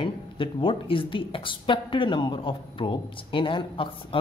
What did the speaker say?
That what is the expected number of probes in an